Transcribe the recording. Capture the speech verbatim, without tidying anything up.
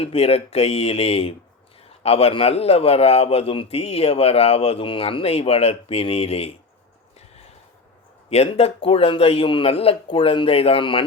பிறக்கையிலே அவர் நல்லவராவதும் தீயவராவதும் அன்னை வளர்ப்பினிலே. எந்த குழந்தையும் நல்ல குழந்தைதான்.